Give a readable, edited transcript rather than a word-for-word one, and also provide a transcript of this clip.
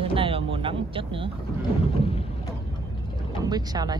Thế này là mùa nắng chết nữa. Không biết sao đây.